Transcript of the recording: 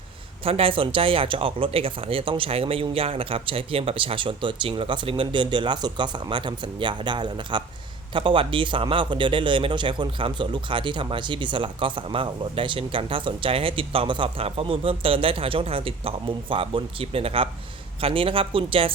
ท่านใดสนใจอยากจะออกรถเอกสารที่จะต้องใช้ก็ไม่ยุ่งยากนะครับ ใช้เพียงบัตรประชาชนตัวจริง แล้วก็สลิปเงินเดือนเดือนล่าสุดก็สามารถทำสัญญาได้แล้วนะครับ ถ้าประวัติดีสามารถออกคนเดียวได้เลยไม่ต้องใช้คนค้ำส่วนลูกค้าที่ทำอาชีพอิสระก็สามารถออกรถได้เช่นกัน ถ้าสนใจให้ติดต่อมาสอบถามข้อมูลเพิ่มเติมได้ทางช่องทางติดต่อมุมขวาบนคลิปเลยนะครับ คันนี้นะครับกุญแจ